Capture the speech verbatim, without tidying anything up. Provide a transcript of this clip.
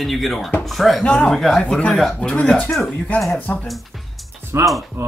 Then you get orange. Cray. what No, no. do we got? What do we got? What do we got? Between the two, you gotta have something. Smell it.